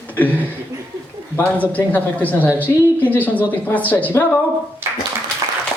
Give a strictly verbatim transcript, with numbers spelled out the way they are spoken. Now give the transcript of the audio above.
Bardzo piękna, praktyczna rzecz. I pięćdziesiąt złotych po raz trzeci. Brawo!